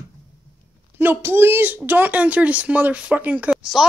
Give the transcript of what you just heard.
No, please don't enter this motherfucking code.